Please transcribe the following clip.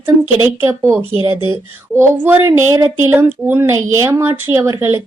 கிடைக்கப் போகிறது. ஒவ்வொரு நேரத்திலும் உன்னை ஏமாற்றியவர்களுக்கு.